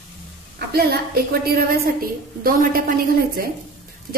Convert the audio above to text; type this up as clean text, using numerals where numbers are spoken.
आपल्याला 1 वाटी रव्यासाठी 2 वाट्या पाणी घालायचंय.